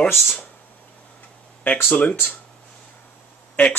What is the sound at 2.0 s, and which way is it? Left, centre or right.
Speech, left.